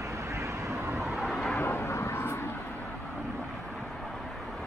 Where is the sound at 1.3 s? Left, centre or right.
Centre.